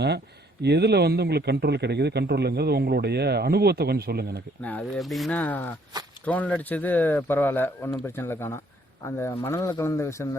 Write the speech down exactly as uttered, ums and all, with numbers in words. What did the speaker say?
எதில் வந்து உங்களுக்கு கண்ட்ரோல் கிடைக்குது, கண்ட்ரோலுங்கிறது உங்களுடைய அனுபவத்தை கொஞ்சம் சொல்லுங்கள் எனக்கு. நான் அது எப்படின்னா, ட்ரோனில் அடித்தது பரவாயில்ல, ஒன்றும் பிரச்சனை இல்லை. காணோம். அந்த மணலில் கலந்த விஷம்.